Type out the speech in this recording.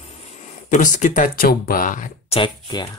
Terus kita coba cek ya.